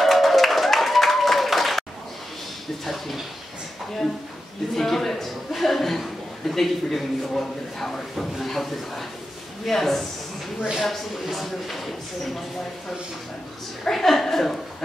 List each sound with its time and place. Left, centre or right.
0.0 s a sound: centre
4.7 s a woman's voice: centre
11.3 s speech: centre
13.8 s a woman's voice: centre